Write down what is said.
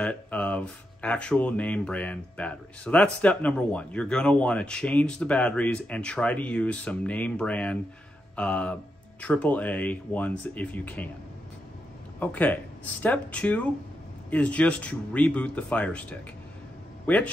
Of actual name brand batteries. So that's step number one. You're gonna wanna change the batteries and try to use some name brand AAA ones if you can. Okay, step two is just to reboot the Firestick, which